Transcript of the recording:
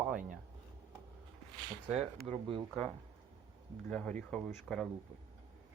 Опалення. Оце дробилка для горіхової шкаралупи.